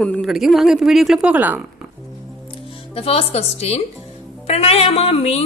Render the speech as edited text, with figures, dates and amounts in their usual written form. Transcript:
கிடைக்கும். வாங்க இப்போ வீடியோக்குள்ளே போகலாம். The first question, pranayama means.